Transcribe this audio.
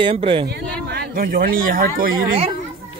Siempre. Don Johnny es arcoíris.